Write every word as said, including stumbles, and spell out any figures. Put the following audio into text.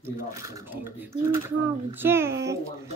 Lee Robertson already Jet.